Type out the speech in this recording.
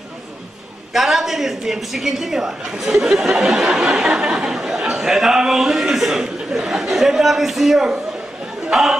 Karadenizliyim, sıkıntı mı var? Tedavi oluyor musun? Tedavisi yok. Al.